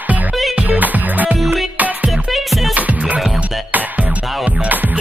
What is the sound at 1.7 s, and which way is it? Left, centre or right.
Music, right.